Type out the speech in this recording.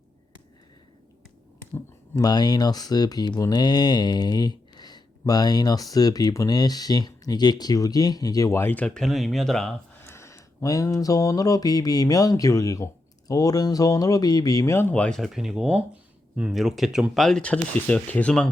마이너스 b분의 a 마이너스 b분의 c, 이게 기울기, 이게 y절편을 의미하더라. 왼손으로 비비면 기울기고 오른손으로 비비면 y절편이고, 이렇게 좀 빨리 찾을 수 있어요. 계수만.